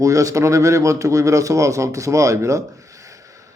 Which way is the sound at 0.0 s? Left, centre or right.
Right.